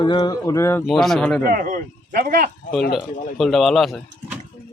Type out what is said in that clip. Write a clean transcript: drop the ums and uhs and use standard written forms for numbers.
ওটা টানে ফেলে দেন। ফুলটা ভালো আছে।